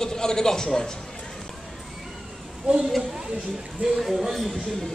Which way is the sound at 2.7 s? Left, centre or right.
Right.